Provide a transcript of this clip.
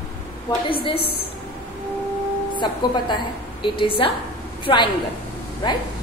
What is this? सबको पता है, it is a triangle, right?